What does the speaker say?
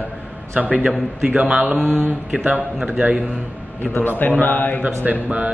Sampai jam 3 malam kita ngerjain itu laporan, tetap standby.